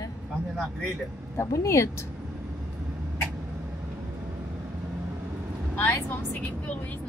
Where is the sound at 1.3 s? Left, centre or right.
Left.